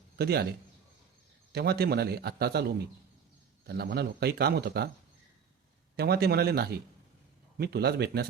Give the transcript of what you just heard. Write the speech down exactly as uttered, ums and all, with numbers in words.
कधी आले? तेव्हा ते म्हणाले, आत्ताच आलो मी. त्यांना म्हणालो, काही काम होतं का? तेव्हा ते म्हणाले, नाही, मी तुलाच भेटण्यासाठी.